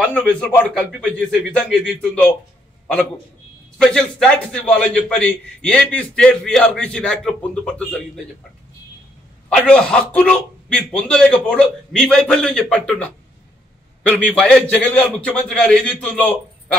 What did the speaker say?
పన్ను వెసులుబాటు కల్పింపజేసే విధంగా ఏదైతుందో వాళ్ళకు స్పెషల్ స్టేటస్ ఇవ్వాలని చెప్పని AP state reorganisation act లో పొందుపరచడం జరిగిందని చెప్పండి. అటు హక్కును మీరు పొందలేకపోవడం మీ వైఫల్యం చెప్పంటున్నా. మరి మీ వైఎస్ జగన్ గారు ముఖ్యమంత్రి గారు ఏదైతుందో